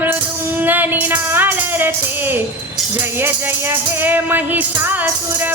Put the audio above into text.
मृदुङ्गनिनादरते. जय जय हे महिषासुर.